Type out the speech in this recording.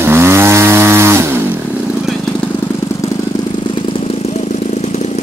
Dobre, dík.